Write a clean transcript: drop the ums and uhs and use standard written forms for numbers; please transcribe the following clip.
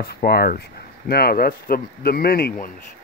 Fires. Now that's the mini ones.